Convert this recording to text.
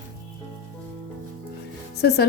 So.